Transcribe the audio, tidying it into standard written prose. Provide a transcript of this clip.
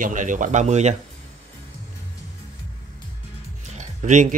Dòng này được khoảng 30 nha. Riêng cái